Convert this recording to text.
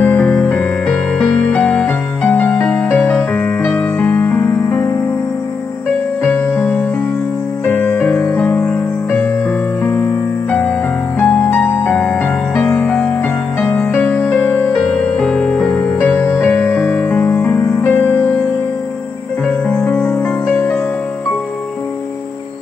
(no speech)